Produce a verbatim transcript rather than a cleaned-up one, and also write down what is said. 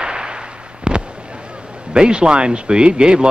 Baseline speed gave